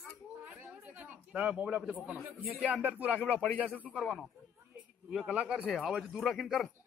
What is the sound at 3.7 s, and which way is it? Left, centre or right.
Speech, centre.